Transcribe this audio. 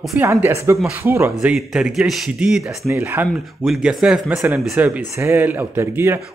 وفي عندي أسباب مشهورة زي الترجيع الشديد أثناء الحمل، والجفاف مثلا بسبب إسهال أو ترجيع.